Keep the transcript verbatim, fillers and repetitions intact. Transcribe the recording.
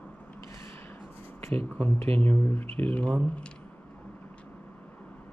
Okay, continue with this one.